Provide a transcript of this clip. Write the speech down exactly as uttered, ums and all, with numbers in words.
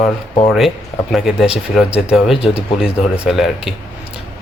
পরে আপনাকে দেশে ফেরত যেতে হবে, যদি পুলিশ ধরে ফেলে আর কি।